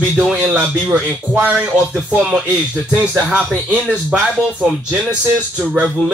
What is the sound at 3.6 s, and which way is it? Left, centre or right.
Speech, centre.